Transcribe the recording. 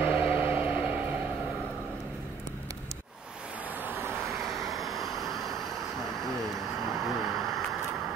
It's not good. It's not good.